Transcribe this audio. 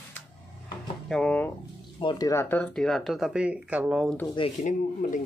Yang mau di radar, tapi kalau untuk kayak gini mending.